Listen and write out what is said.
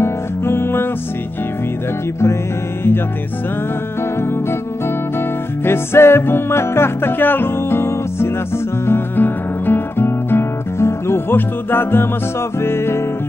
Num lance de vida que prende a atenção, recebo uma carta que é alucinação. No rosto da dama só vejo.